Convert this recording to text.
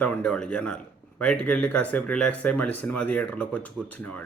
ఉండేవాళ్ళు జనాలు. బయటికి వెళ్ళి కాసేపు రిలాక్స్ అయ్యి మళ్ళీ సినిమా థియేటర్లోకి వచ్చి కూర్చునేవాళ్ళు.